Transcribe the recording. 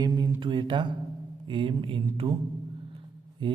M into এটা, M into.